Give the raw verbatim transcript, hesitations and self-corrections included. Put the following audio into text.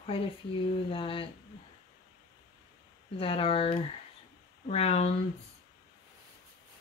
Quite a few that that are rounds.